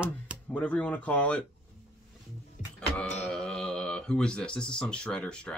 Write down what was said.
Whatever you want to call it. Who is this? This is some Shredder Strat.